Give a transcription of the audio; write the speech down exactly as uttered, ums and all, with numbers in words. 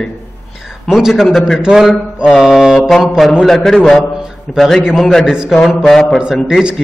مونږ چې کوم د petrol pump formula کړې وه، نو په هغې کې مونږ discount په percentage کې.